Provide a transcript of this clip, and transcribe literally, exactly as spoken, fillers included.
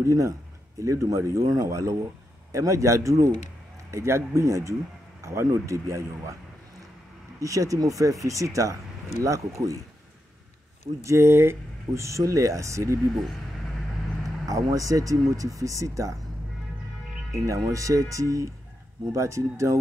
Torí náà, Elédùmarè yóò ràn wá lọ́wọ́. Ẹ má jà dúró, ẹ já gbìyànjú, àwa náà ó débi ayọ̀ wa. Iṣẹ́ tí mo fẹ́ fi síta lákòókò yìí, ó jẹ́ òṣòlẹ̀ àṣírí bíbò. Àwọn iṣẹ́ tí mo ti fi síta ni àwọn iṣẹ́ tí mo bá ti ń dán.